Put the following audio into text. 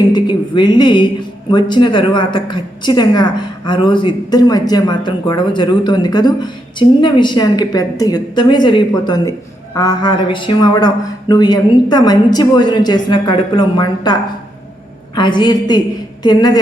ఇంటికి వెళ్ళి వచ్చిన తరువాత ఖచ్చితంగా ఆ రోజు ఇద్దరి మధ్య మాత్రం గొడవ జరుగుతోంది కదూ. చిన్న విషయానికి పెద్ద యుద్ధమే జరిగిపోతుంది. ఆహార విషయం అవడం, నువ్వు ఎంత మంచి భోజనం చేసినా కడుపులో మంట, అజీర్తి, తిన్నది.